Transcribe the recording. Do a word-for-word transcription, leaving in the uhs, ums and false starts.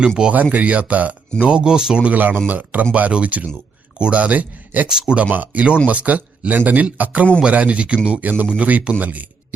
പോകാൻ കഴിയാത്ത no go സോണുകളാണെന്ന് Trump ആരോപിച്ചിരുന്നു. കൂടാതെ എക്സ് ഉടമ ഇലോൺ മസ്ക് ലണ്ടനിൽ അക്രമം വരാനിരിക്കുന്നു എന്ന് മുന്നറിയിപ്പും നൽകി.